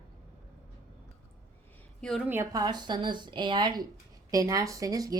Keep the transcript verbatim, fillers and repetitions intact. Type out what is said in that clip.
Yorum yaparsanız eğer denerseniz.